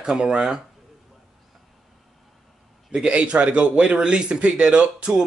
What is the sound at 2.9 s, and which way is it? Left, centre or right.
A man's voice, centre.